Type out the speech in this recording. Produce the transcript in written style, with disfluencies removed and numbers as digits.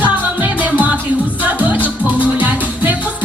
Мене мати у садочок погулять, не.